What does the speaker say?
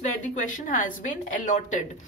where the question has been allotted.